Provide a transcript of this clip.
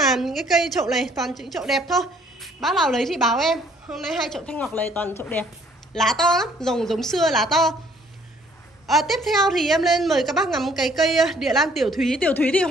Những cái cây chậu này toàn những chậu đẹp thôi. Bác nào lấy thì báo em. Hôm nay hai chậu thanh ngọc này toàn chậu đẹp, lá to lắm, dòng giống xưa lá to. Tiếp theo thì em lên mời các bác ngắm cái cây địa lan tiểu thúy. Tiểu thúy thì